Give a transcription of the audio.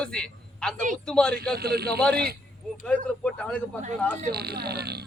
அந்த முத்துமாரி கழுத்துல இருக்க மாதிரி உன் கழுத்துல போட்டு அழகு பார்க்கணும்னு ஆசையா வந்திருக்காங்க.